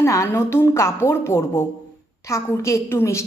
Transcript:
নতুন কাপড় পরব, ঠাকুরকে একটু মিষ্টি।